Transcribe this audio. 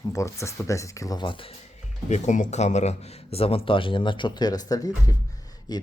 Борт це 110 кВт, в якому камера завантаження на 400 літрів. І